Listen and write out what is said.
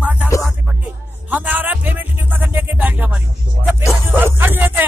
हमारा पेमेंट नहीं होता गन्ने के बेल्ट हमारी, जब पेमेंट नहीं होता कर्ज लेते हैं।